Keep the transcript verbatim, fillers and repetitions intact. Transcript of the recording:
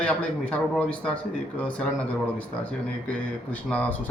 આપણે એક મીઠા રોડવાળો વિસ્તાર છે, એક શરણનગરવાળો વિસ્તાર છે અને એક કૃષ્ણા સોસાયટી.